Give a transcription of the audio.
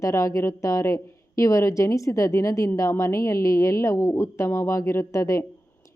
ರಾಗಿರುತ್ತಾರೆ. ಇವರು ಜನಿಸಿದ ದಿನದಿಂದ ಮನೆಯಲ್ಲಿ ಎಲ್ಲವೂ ಉತ್ತಮವಾಗಿರುತ್ತದೆ.